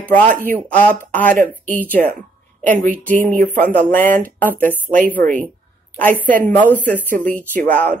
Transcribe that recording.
Brought you up out of Egypt and redeemed you from the land of the slavery. I sent Moses to lead you out.